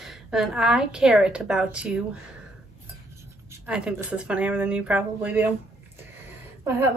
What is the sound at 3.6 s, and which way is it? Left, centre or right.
A woman's voice, centre.